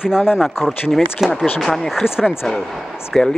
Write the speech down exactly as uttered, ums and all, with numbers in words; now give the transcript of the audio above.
Finale na korcie niemieckim na pierwszym planie Chris Frenzel z Görlitz.